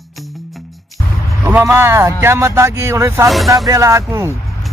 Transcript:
او ماما، قیامت آ ڳئی، ہݨ حساب کتاب ݙے لا کوں۔